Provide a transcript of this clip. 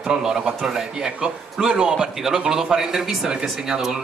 Allora, 4 reti, ecco, lui è l'uomo partita, lui ha voluto fare l'intervista perché ha segnato.